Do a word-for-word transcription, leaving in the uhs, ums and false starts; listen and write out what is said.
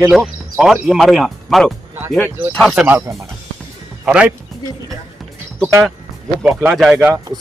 ये लो और ये मारो, यहाँ मारो, ये थाप से मारो, मारा। ऑलराइट, तो क्या वो बौखला जाएगा।